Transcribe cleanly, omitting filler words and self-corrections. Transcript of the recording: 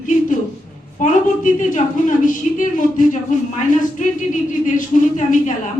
কিন্তু পরবর্তীতে যখন আমি শীতের মধ্যে যখন -20 ডিগ্রি দেশগুলোতে আমি গেলাম।